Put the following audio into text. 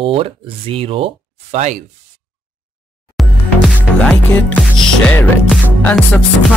405. Like it, share it, and subscribe.